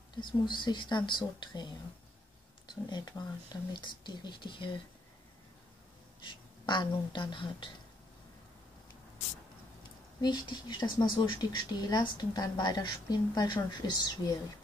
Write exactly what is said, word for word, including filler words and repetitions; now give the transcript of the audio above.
Das muss sich dann so drehen, so in etwa, damit es die richtige Spannung dann hat. Wichtig ist, dass man so ein Stück stehen lässt und dann weiter spinnt, weil sonst ist es schwierig.